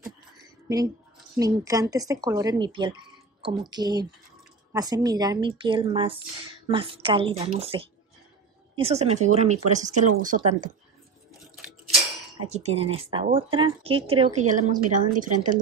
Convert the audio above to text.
Miren, me encanta este color en mi piel. Como que hace mirar mi piel más cálida, no sé. Eso se me figura a mí, por eso es que lo uso tanto. Aquí tienen esta otra, que creo que ya la hemos mirado en diferentes